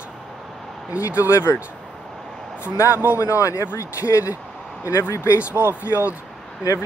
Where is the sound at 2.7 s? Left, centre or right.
Left.